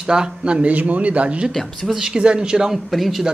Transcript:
Estar na mesma unidade de tempo. Se vocês quiserem tirar um print da